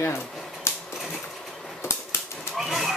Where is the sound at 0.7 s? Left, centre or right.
Left.